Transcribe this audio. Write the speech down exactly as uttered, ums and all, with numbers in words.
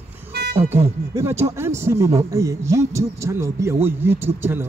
Okay, mebɛkyɛ M C Milo ɛyɛ YouTube channel bi a ɛwɔ YouTube channel.